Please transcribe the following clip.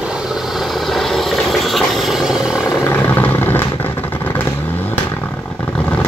(no speech)